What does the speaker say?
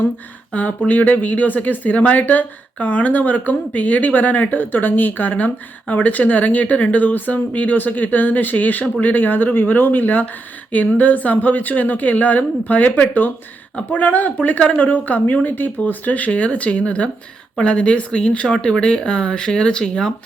പുള്ളിയുടെ വീഡിയോസൊക്കെ സ്ഥിരമായിട്ട് കാണുന്നവർക്കും പേടി വരാനായിട്ട് തുടങ്ങി. കാരണം അവിടെ ചെന്ന് ഇറങ്ങിയിട്ട് 2 ദിവസം വീഡിയോസൊക്കെ ഇട്ടതിന് ശേഷം പുള്ളിയുടെ യാതൊരു വിവരവുമില്ല, എന്ത് സംഭവിച്ചു എന്നൊക്കെ എല്ലാവരും ഭയപ്പെട്ടു. അപ്പോഴാണ് പുള്ളിക്കാരൻ ഒരു community post share ചെയ്യുന്നത്. അപ്പോൾ അതിന്റെ സ്ക്രീൻഷോട്ട് ഇവിടെ ഷെയർ ചെയ്യാം.